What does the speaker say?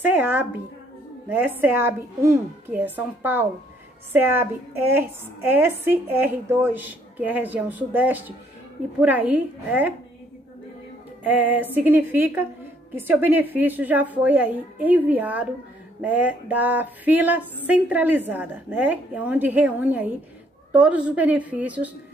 SEAB, né? SEAB 1, que é São Paulo, SEAB SR2, que é região Sudeste, e por aí, né? Significa que seu benefício já foi aí enviado, né, da fila centralizada, né, é onde reúne aí todos os benefícios.